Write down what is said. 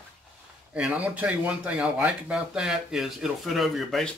And I'm going to tell you one thing I like about that is it'll fit over your base.